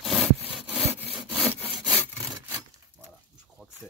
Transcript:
Voilà, je crois que c'est